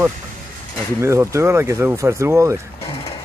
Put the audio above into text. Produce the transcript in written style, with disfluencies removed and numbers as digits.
Mörk. En því miður þá dugar það ekki þegar þú færð þrjú á þig.